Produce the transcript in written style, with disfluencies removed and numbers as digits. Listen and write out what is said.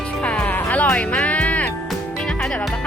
ค่ะ อร่อยมาก นี่นะคะ เดี๋ยวเราจะ